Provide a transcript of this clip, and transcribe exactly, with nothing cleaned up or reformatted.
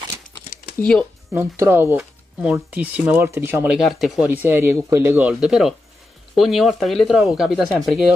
Io non trovo moltissime volte, diciamo, le carte fuori serie con quelle gold, però ogni volta che le trovo capita sempre che.